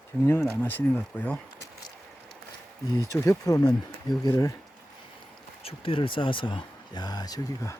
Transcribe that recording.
경영을 안 하시는 것 같고요. 이쪽 옆으로는 여기를 축대를 쌓아서, 야, 저기가.